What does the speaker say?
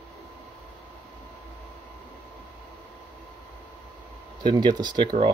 Didn't get the sticker off.